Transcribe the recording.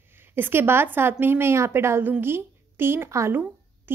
इसके बाद साथ में ही मैं यहाँ पे डाल दूँगी 3 आलू।